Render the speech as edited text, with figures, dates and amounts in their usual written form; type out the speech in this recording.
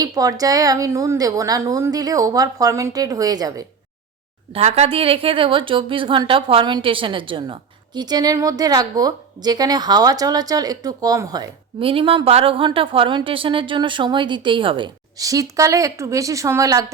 এই পর্যায়ে আমি নুন দেব না, নুন দিলে ওভার ফার্মেন্টেড হয়ে যাবে। ঢাকা দিয়ে রেখে দেবো 24 ঘন্টা ফার্মেন্টেশনের জন্য। কিচেনের মধ্যে রাখবো, যেখানে হাওয়া চলাচল একটু কম হয়। মিনিমাম 12 ঘন্টা ফার্মেন্টেশনের জন্য সময় দিতেই হবে। শীতকালে একটু বেশি সময় লাগতে।